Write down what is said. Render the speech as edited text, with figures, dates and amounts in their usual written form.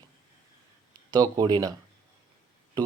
కూడిన.